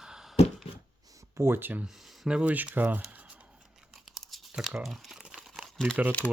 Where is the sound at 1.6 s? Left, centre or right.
Right.